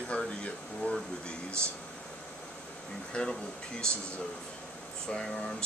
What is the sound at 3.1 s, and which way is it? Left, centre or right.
Speech, centre.